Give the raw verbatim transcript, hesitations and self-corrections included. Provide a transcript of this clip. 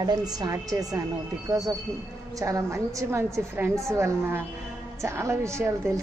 Garden start చేశాను. Because of చాలా మంచి మంచి ఫ్రెండ్స్ వలన చాలా విషయాలు తెలుసు.